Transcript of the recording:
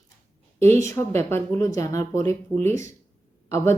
এই সব ব্যাপারগুলো জানার পরে পুলিশ আবার।